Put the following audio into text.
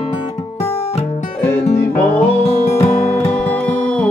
Anymore.